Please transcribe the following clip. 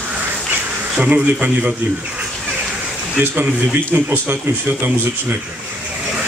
Szanowny Panie Wadimie, jest Pan wybitną postacią świata muzycznego.